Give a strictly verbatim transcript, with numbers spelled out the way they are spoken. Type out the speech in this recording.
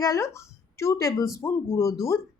গেল two table spoon গুঁড়ো দুধ।